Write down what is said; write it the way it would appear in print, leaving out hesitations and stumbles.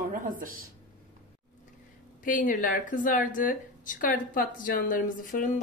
Sonra hazır. Peynirler kızardı. Çıkardık patlıcanlarımızı fırından.